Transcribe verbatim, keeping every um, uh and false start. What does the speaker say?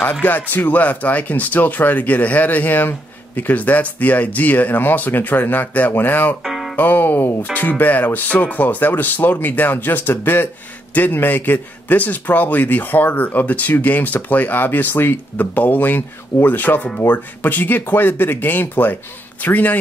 I've got two left. I can still try to get ahead of him because that's the idea, and I'm also gonna try to knock that one out. Oh, too bad. I was so close. That would have slowed me down just a bit. Didn't make it. This is probably the harder of the two games to play, obviously, the bowling or the shuffleboard, but you get quite a bit of gameplay. three ninety.